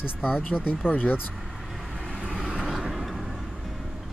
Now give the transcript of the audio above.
Estádio já tem projetos.